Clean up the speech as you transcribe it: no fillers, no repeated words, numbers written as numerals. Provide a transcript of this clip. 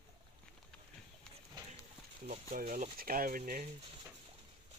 លុកទៅលុកឆ្កែវិញនេះ។